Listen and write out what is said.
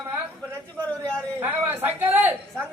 இப்ப நச்சு போறவர் யாரு? ஆமா, சங்கரன்.